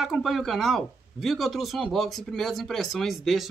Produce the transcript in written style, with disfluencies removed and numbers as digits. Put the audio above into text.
Acompanha o canal, viu que eu trouxe um unboxing e primeiras impressões desse